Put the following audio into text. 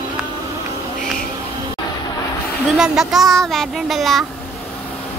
ഇതെന്തൊക്കെ വരണുണ്ടല്ലോ.